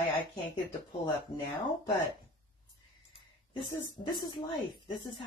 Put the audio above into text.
I can't get it to pull up now, but this is life. This is